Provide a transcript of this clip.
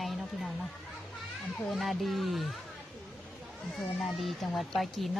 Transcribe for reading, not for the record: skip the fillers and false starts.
เนาะพี่น้องเนาะ อำเภอนาดี อำเภอนาดีจังหวัดปราจีนเนาะ